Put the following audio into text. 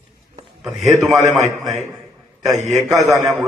पण हे तुम्हाला माहित नाही, त्या एका जाण्यामुळे.